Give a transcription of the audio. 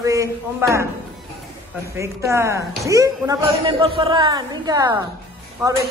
Bé, on va? Perfecte. Sí? Un aplaudiment pel Ferran, vinga. Molt bé.